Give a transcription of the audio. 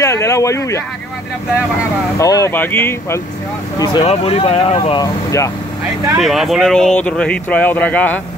Del agua lluvia. Oh, para aquí, y se va por ahí para allá, ya. Sí, van a poner otro registro allá, otra caja.